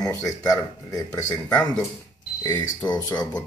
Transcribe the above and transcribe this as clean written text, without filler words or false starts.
De estar presentando estos.